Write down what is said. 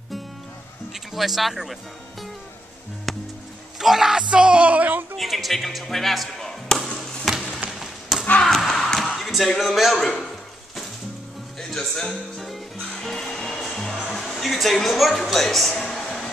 You can play soccer with them. Golazo! You can take them to play basketball. You can take them to the mailroom. Hey, Justin. You can take them to the marketplace.